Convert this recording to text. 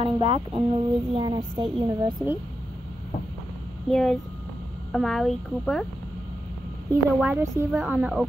Running back in Louisiana State University. Here's Amari Cooper. He's a wide receiver on the